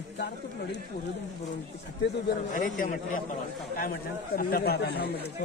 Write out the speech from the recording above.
आणि ते म्हटले काय म्हटलं?